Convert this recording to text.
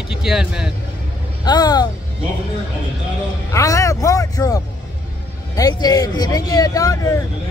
You can, man. I have heart trouble. He said, if you get a doctor,